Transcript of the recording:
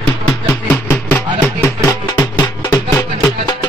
आदरणीय.